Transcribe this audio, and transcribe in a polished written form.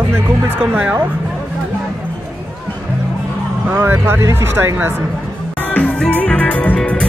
Offenen Kumpels kommen nachher auch. Oh, die Party richtig steigen lassen.